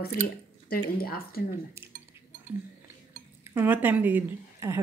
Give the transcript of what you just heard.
3 in the afternoon. And what time do you have